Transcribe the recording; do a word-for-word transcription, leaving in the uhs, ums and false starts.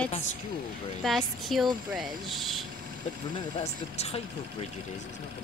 The Bascule Bridge. Bascule Bridge. But remember, that's the type of bridge it is. It's not the